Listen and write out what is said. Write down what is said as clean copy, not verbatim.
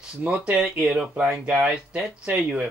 It's not an aeroplane, guys, that's a